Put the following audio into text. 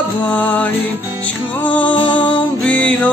Shkum.